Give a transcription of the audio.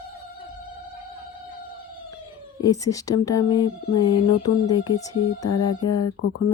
এই সিস্টেমটা আমি নতুন দেখেছি, তার আগে আর কখনো।